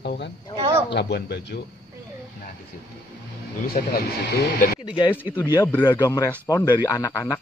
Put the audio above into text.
Tahu kan? Tahu. Labuan Bajo. Nah, di situ. Dulu saya tinggal di situ dan Oke guys, itu dia beragam respon dari anak-anak.